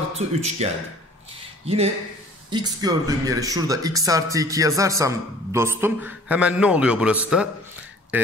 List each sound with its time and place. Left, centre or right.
0.1 s speech: centre
2.5 s speech: centre